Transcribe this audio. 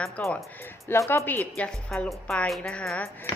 ำก่อน แล้วก็บีบยาสีฟันลงไปนะคะ